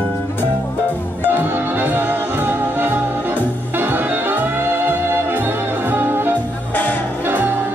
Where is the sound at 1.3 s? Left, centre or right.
Right.